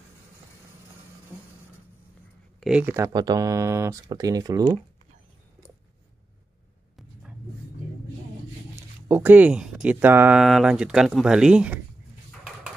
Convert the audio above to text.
Oke, kita potong seperti ini dulu. Oke, kita lanjutkan kembali.